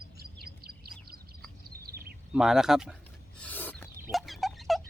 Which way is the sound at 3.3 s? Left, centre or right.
Centre.